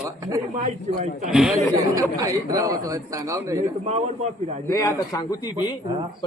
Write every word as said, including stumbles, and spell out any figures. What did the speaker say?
नाही माहिती व्हायचं. माहित राहावं सांगाव नाही. नाही तर मावर बापी राहिले. नाही, आता सांगू ती बी.